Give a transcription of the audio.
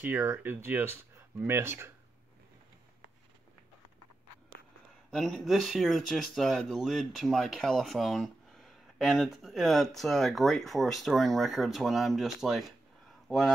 Here is just misc. And this here is just the lid to my Califone, and it's great for storing records when I'm just like, when